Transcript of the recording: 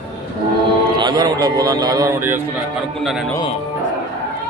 ఆదివారం ఇట్లా పోదాం, ఆదివారం ఒకటి చేసుకున్నా, కనుక్కున్నా నేను.